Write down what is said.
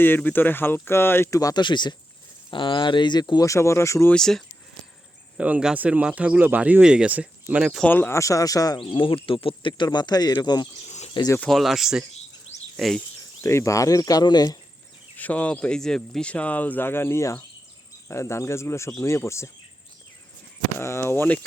এর ভিতরে হালকা একটু বাতাস হয়েছে, আর এই যে কুয়াশা ভরা শুরু হয়েছে এবং গাছের মাথাগুলো ভারী হয়ে গেছে, মানে ফল আসা আসা মুহূর্ত, প্রত্যেকটার মাথায় এরকম এই যে ফল আসছে। এই তো এই ভারের কারণে সব এই যে বিশাল জায়গা নিয়ে ধান গাছগুলো সব নুয়ে পড়ছে। অনেক।